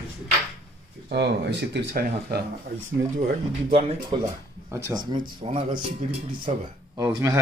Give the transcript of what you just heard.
ओ, ऐसे तिरछा यहाँ था। इसमें जो है ये डिब्बा नहीं खोला है। अच्छा। इसमें सोना का सिकड़ी उकड़ी सब है। ओ, इसमें है।